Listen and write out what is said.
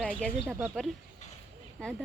આવી ગયા છે ધાબા પર. આ.